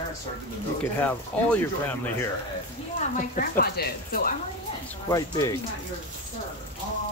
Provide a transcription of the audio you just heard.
You could have all your family here. Yeah, my grandpa did. So I'm already in. It's quite big.